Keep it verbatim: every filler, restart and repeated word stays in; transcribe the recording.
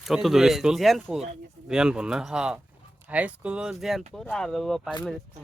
কত দূর স্কুল? জিয়ানপুর। জিয়ানপুর না? হ্যাঁ, হাই স্কুল জিয়ানপুর আর প্রাইমারি স্কুল।